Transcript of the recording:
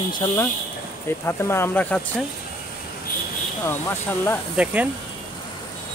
ইনশাল্লাহ। এই ফাতেমা আমরা খাচ্ছে, মাশাল্লাহ। দেখেন।